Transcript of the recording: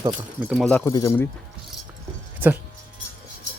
आता मी तुम्हाला दाखवतो त्याच्यामध्ये. चल.